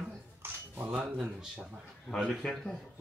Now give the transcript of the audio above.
والله لنا ان شاء الله. هاي لك انت؟